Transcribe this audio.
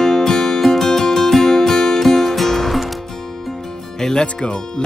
Hey, let's go.